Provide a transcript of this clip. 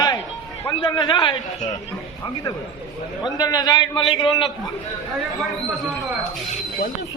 15 ને 60, 15 ને 60 માં લીક રોનક.